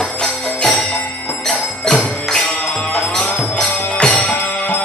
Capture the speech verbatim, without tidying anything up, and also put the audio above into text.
Hare Rama.